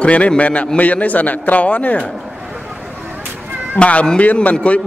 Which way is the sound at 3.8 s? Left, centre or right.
Left.